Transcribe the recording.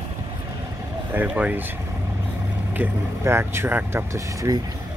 Everybody's getting backtracked up the street.